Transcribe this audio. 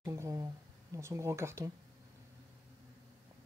Dans son grand carton.